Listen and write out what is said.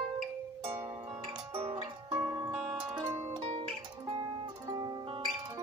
(no speech)